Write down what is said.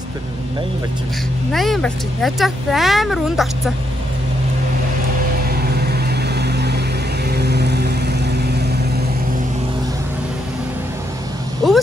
80 болж байна. 80 болж байна. Яаж аймар хүнд орцсон.